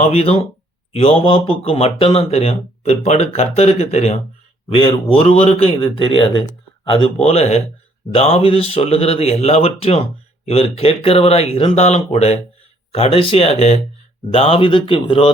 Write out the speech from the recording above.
தாவீதும் யோவாப்புக்கு மட்டும்தான் தெரியும், பிற்பாடு கர்த்தருக்கு தெரியும், வேறு ஒருவருக்கும் இது தெரியாது. அதுபோல தாவீது சொல்லுகிறது எல்லாவற்றையும் இவர் கேட்கிறவராய் இருந்தாலும் கூட கடைசியாக தாவீதுக்கு விரோத.